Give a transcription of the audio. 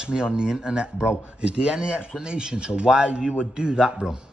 Me on the internet, bro. Is there any explanation to why you would do that, bro?